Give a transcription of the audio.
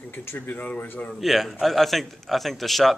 Can contribute in other ways other than Yeah, I think the shot.